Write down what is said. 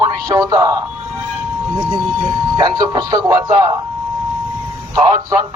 मनुष्य होता. त्यांचं पुस्तक वाचा, थॉट्स ऑन.